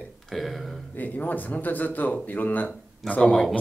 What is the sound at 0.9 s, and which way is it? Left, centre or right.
Speech, left.